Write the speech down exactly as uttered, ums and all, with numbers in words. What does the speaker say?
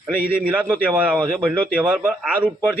અને ઈદે મિલાદનો તહેવાર આવે છે. બંને તહેવાર પર આ રૂટ પરથી.